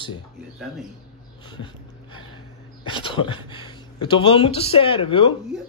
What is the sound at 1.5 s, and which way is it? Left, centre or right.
Dog, centre.